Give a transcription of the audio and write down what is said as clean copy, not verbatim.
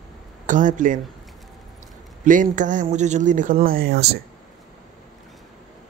कहाँ है plane? Plane कहाँ है? मुझे जल्दी निकलना है यहाँ से।